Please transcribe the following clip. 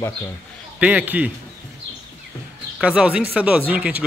Bacana. Tem aqui casalzinho de sedozinho que a gente